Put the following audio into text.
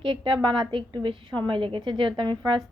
কেকটা বানাতে একটু বেশি সময় লেগেছে, যেহেতু আমি ফার্স্ট।